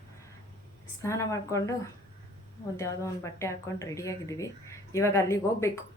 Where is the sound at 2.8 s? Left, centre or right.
Centre.